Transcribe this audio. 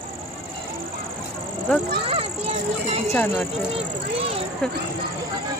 बघ किती छान वाटतं.